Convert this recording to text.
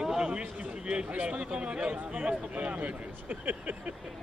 Whisky przywieźli, ale to będzie.